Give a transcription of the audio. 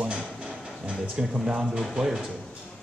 And it's going to come down to a play or two.